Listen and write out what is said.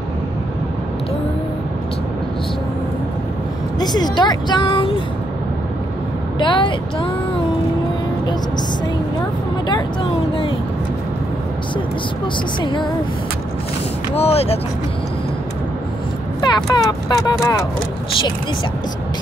Dart Zone. This is Dart Zone. Dart Zone. Where does it say Nerf on my Dart Zone thing? So it's supposed to say Nerf. Well, it doesn't. Bow, bow, bow, bow, bow. Oh, check this out. It's a